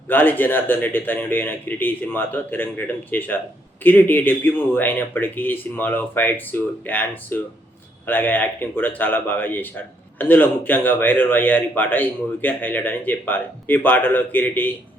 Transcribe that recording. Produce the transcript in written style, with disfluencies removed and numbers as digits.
గాలి జనార్దన్ రెడ్డి తనయుడు అయిన కిరీటి ఈ సినిమాతో తెరంగేట్రం చేశారు. కిరీటి డెబ్యూ మూవీ అయినప్పటికీ ఈ సినిమాలో ఫైట్స్, డ్యాన్స్ అలాగే యాక్టింగ్ కూడా చాలా బాగా చేశాడు. అందులో ముఖ్యంగా వైరల్ వయ్యారి పాట ఈ మూవీకే హైలైట్ అని చెప్పాలి. ఈ పాటలో కిరీటి